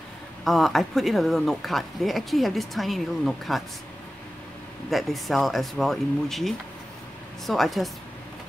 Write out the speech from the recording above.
I put in a little note card. They actually have these tiny little note cards that they sell as well in Muji. So I just